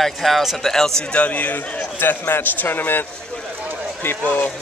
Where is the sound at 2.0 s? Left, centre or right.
Left.